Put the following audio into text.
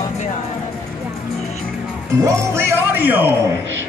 Roll the audio.